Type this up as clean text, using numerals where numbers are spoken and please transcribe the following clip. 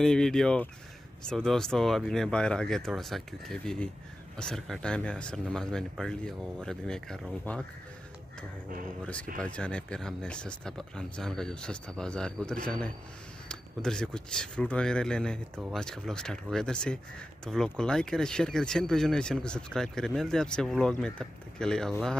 Video. सो दोस्तों, अभी मैं बाहर आ गया थोड़ा सा, क्योंकि अभी असर का टाइम है। असर नमाज मैंने पढ़ लिया और अभी मैं कर रहा हूँ वॉक। तो और इसके बाद जाना है फिर हमने सस्ता रमज़ान का जो सस्ता बाज़ार है उधर जाना है, उधर से कुछ फ्रूट वगैरह लेने हैं। तो आज का व्लॉग स्टार्ट हो गया इधर से। तो व्लॉग को लाइक करें, शेयर करें, चैनल पे जो नए चैनल को सब्सक्राइब करें। मिलते हैं आपसे व्लॉग में, तब तक के लिए अल्लाह।